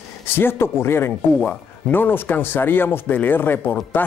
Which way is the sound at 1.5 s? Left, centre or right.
Left.